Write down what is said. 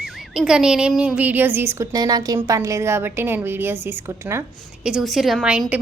ఇంకా నేనేం వీడియోస్ తీసుకుంటున్నా, నాకేం పని లేదు కాబట్టి నేను వీడియోస్ తీసుకుంటున్నా. ఇది చూసిరుగా మా ఇంటి.